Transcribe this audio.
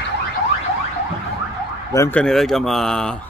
והם כנראה גם.